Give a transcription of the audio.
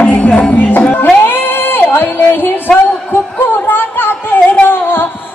हे अहिले हिँड्छौ खुब कुरा काटेर।